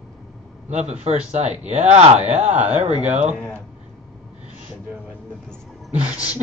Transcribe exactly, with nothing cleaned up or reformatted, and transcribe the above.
Love at first sight. Yeah, yeah, there we go. Yeah.